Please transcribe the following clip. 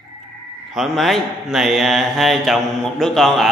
Thoải mái. Này hai chồng một đứa con ở.